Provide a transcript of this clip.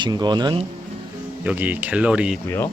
거는 여기 갤러리이고요.